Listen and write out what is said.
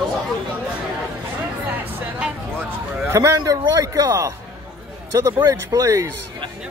Commander Riker, to the bridge, please.